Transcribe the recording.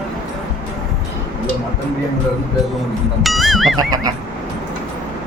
Mutton biryani பேர்.